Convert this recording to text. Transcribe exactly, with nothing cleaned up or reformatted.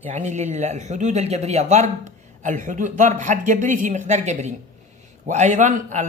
يعني للحدود الجبرية، ضرب الحدود، ضرب حد جبري في مقدار جبري، وأيضا.